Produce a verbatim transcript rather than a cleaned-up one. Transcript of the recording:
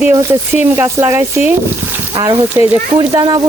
দিয়ে হচ্ছে সিম গাছ লাগাইছি, আর হচ্ছে এই যে কুড়দানা।